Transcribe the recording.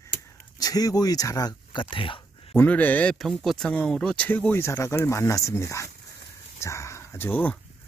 최고의 자락 같아요. 오늘의 병꽃 상황으로 최고의 자락을 만났습니다. 자, 아주.